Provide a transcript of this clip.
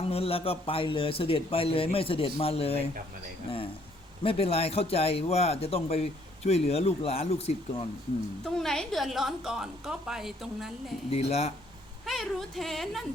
นั้นแล้วก็ไปเลยเสด็จไปเลยไม่เสด็จมาเลย ไม่กลับมาเลยครับ ไม่เป็นไรเข้าใจว่าจะต้องไปช่วยเหลือลูกหลานลูกศิษย์ก่อน ตรงไหนเดือดร้อนก่อนก็ไปตรงนั้นแหละ ดีละ ให้รู้แท้นั่น